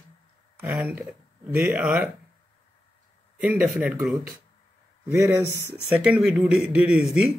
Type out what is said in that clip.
and they are indefinite growth, whereas second we did is the